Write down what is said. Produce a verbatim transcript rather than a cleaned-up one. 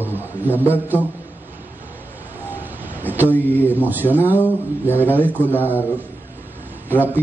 Lamberto. Estoy emocionado, le agradezco la rapidez.